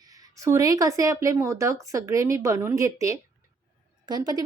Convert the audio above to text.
सुरेख असे आपले मोदक सगळे मी बनवून घेते. गणपती.